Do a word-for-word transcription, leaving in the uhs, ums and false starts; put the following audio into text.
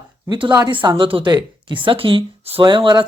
मी तुला आधी सांगत होते की सखी, स्वयंवरात.